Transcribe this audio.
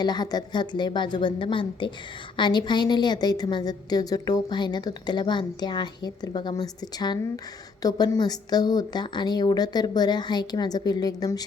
त्याला हातात घातलं आहे, बाजूबंद बांधते आणि फायनली आता इथं माझा तो जो टोप आहे ना, तो त्याला बांधते आहे. तर बघा, मस्त छान तो पण मस्त होता आणि एवढं तर बरं आहे की माझं पिल्लू एकदम.